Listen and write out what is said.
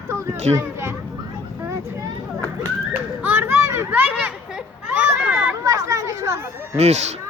2. Evet. Arda abi bence bu başlangıç olmadı. 1.